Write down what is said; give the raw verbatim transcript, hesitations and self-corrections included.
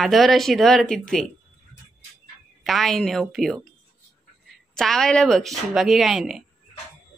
धर अशी धर तिथे, काय नाही उपयोग. चावायला बघशील, बाकी काय नाही.